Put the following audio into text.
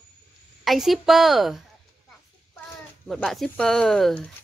Anh shipper. Một bạn shipper.